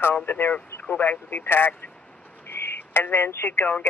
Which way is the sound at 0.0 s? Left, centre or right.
Left.